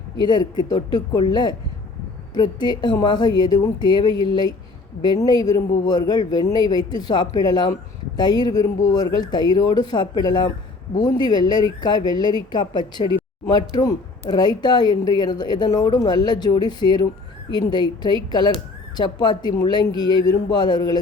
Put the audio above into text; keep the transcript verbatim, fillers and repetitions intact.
இதற்கு தொட்டுக்கொள்ள பிரத்யேகமாக எதுவும் தேவையில்லை. வெண்ணெய் விரும்புபவர்கள் வெண்ணெய் வைத்து சாப்பிடலாம். தயிர் விரும்புபவர்கள் தயிரோடு சாப்பிடலாம். பூந்தி வெள்ளரிக்காய், வெள்ளரிக்காய் பச்சடி மற்றும் ரைத்தா என்று எதனோடும் நல்ல ஜோடி சேரும். இந்த ட்ரை கலர் சப்பாத்தி முள்ளங்கியை விரும்பாதவர்களுக்கு.